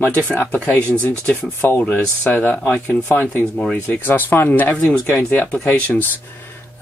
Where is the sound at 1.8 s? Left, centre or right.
Left.